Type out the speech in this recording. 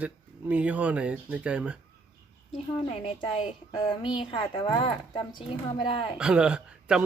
มียี่ห้อไหนในใจไหม ยี่ห้อไหนในใจ เออมีค่ะ แต่ว่าจำชื่อยี่ห้อไม่ได้ อ๋อเหรอจำ